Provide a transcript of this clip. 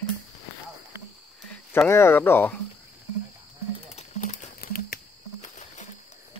Trắng hay là cá đỏ?